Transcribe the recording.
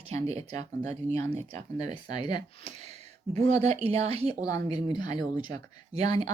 Kendi etrafında, dünyanın etrafında vesaire. Burada ilahi olan bir müdahale olacak. Yani.